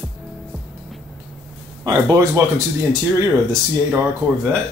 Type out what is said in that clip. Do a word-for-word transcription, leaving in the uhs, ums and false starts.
All right, boys, welcome to the interior of the C eight R Corvette.